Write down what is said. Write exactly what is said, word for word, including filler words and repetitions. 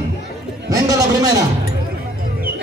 Venga la primera.